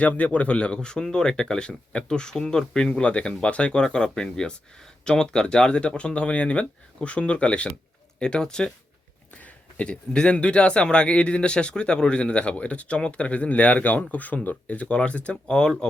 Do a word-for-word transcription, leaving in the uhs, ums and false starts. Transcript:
হিজাব দিয়ে পরে ফেললে হবে। খুব সুন্দর একটা কালেকশন, এত সুন্দর প্রিন্টগুলো দেখেন, বাছাই করা করা প্রিন্ট ভিউয়ার্স, চমৎকার। যার যেটা পছন্দ হবে নিয়ে নেবেন, খুব সুন্দর কালেকশন। এটা হচ্ছে এই যে ডিজাইন দুইটা আছে, আমরা আগে এই ডিজাইনটা শেষ করি, তারপর ওই ডিজাইনটা দেখাবো। এটা হচ্ছে চমৎকার একটা design, layer gown, খুব সুন্দর। এই যে কলার সিস্টেম অল।